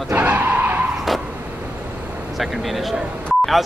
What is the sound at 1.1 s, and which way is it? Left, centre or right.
Vehicle, centre.